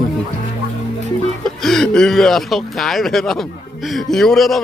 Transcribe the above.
อีแม่เราขายไปนำ หิวเด้อเนาะ